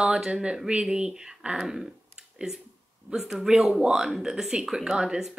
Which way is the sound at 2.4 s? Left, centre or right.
Right.